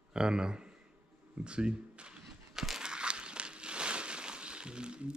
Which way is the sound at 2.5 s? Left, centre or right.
Centre.